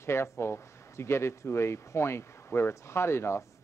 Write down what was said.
Careful to get it to a point where it's hot enough.